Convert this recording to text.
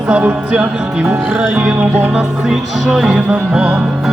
Забуття і Україну, бо в нас іншої нема.